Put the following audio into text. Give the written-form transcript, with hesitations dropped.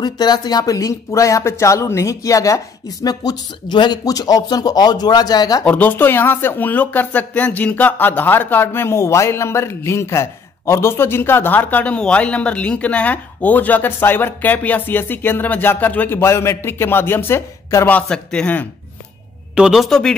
पूरी तरह से यहाँ पे लिंक पूरा यहाँ पे चालू नहीं किया गया, इसमें कुछ जो है कि कुछ ऑप्शन को और जोड़ा जाएगा। और दोस्तों यहाँ से उन लोग कर सकते हैं जिनका आधार कार्ड में mobile number link है। और दोस्तों जिनका आधार कार्ड में mobile number link नहीं है वो जाकर साइबर कैफ या CSC केंद्र में जाकर जो है कि बायोमेट्रिक के माध्यम से करवा सकते हैं। तो दोस्तों वीडियो।